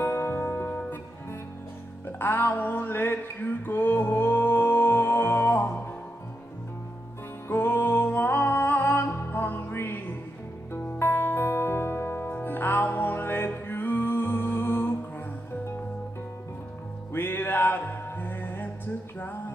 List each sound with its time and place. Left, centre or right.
0.0 s music: left
2.0 s music: left
7.4 s music: left
17.1 s music: left